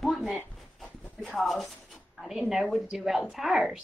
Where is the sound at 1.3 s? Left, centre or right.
Centre.